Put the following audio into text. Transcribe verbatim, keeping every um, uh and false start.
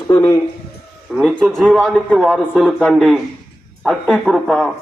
కొని నిత్య జీవానికి వారసులు కండి. అట్టి కృప.